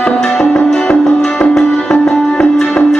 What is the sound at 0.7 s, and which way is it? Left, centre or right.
Music, centre.